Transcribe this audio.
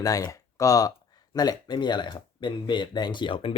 ได้ไง ก็นั่นแหละไม่มีอะไรครับ เป็น base แดงเขียวเป็น